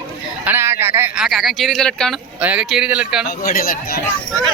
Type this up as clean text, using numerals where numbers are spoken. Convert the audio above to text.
અને આ કાકા કેવી રીતે લટકાણું? અહીંયા આગળ કેવી રીતે લટકાણું?